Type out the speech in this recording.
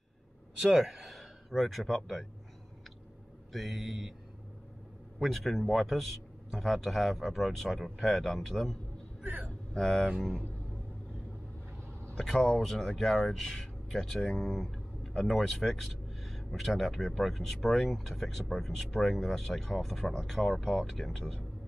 So, road trip update. The windscreen wipers have had to have a roadside repair done to them. The car was in at the garage getting a noise fixed, which turned out to be a broken spring. To fix a broken spring, they've had to take half the front of the car apart to get into the